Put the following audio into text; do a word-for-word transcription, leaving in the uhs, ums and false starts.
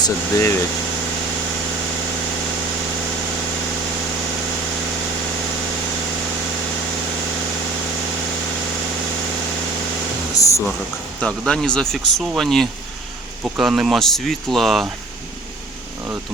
дев'ять. сорок. Так, дані зафіксовані, поки нема світла, е, тому.